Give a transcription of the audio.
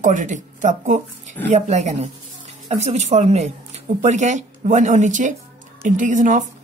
Quadratic, तो आपको ये अप्लाई करना है। अब इससे कुछ फॉर्मूले है, ऊपर क्या है 1 और नीचे इंटीग्रेशन ऑफ।